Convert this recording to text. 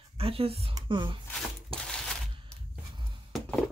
I just,